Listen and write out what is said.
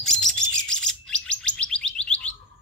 (no speech)